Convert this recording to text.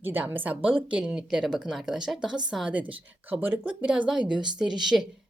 giden mesela balık gelinliklere bakın arkadaşlar, daha sadedir. Kabarıklık biraz daha gösterişi.